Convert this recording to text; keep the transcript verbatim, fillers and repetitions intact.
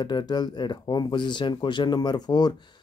Turtle at home position. Question number four.